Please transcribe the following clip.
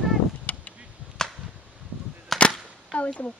Ah ouais, c'est bon.